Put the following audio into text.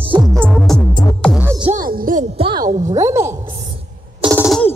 John Luntao Remix.